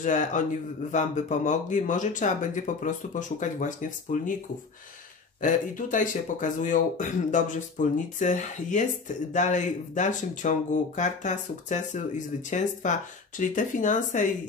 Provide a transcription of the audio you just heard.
Że oni wam by pomogli. Może trzeba będzie po prostu poszukać właśnie wspólników. I tutaj się pokazują dobrzy wspólnicy. Jest dalej w dalszym ciągu karta sukcesu i zwycięstwa, czyli te finanse.